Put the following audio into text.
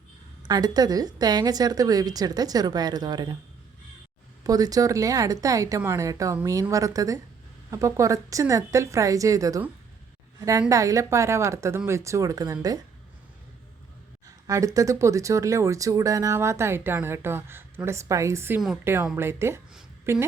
അടുത്തത് തേങ്ങ ചേർത്ത് വേവിച്ചെടുത്ത ചെറുപയർ തോരനും. പൊതിച്ചോറിലെ അടുത്ത ഐറ്റമാണ് കേട്ടോ മീൻ വറുത്തത്. അപ്പോൾ കുറച്ച് നെത്തൽ ഫ്രൈ ചെയ്തതും 2 അയിലപ്പാര വറുത്തതും വെച്ച് കൊടുക്കുന്നുണ്ട്. അടുത്തത് പൊതിച്ചോറിലെ ഒഴിച്ചുകൂടാനാവാത്ത ഐറ്റമാണ് കേട്ടോ നമ്മുടെ സ്പൈസി മുട്ട ഓംലേറ്റ്. പിന്നെ